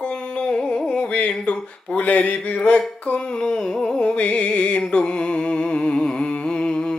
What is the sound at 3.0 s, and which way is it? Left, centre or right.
Music, left.